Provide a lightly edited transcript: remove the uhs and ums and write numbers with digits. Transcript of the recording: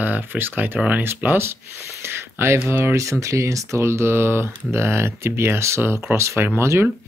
FrSky Taranis Plus. I've recently installed the TBS Crossfire module.